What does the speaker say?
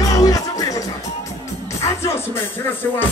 Now we have to people. Adjustment, you know, see what.